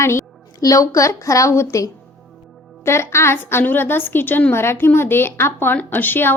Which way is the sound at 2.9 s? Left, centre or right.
Left.